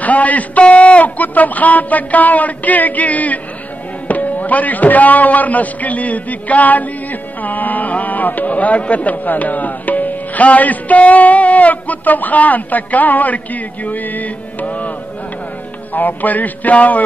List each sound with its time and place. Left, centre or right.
0.0 s a man's voice: left
1.0 s a man's voice: left
15.9 s a man's voice: left